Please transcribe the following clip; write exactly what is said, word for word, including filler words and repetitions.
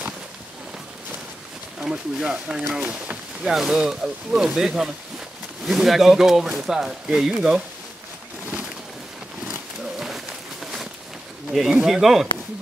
How much we got hanging over? We got a little, a little bit. You can actually go over the side. Yeah, you can go. Yeah, you can keep going.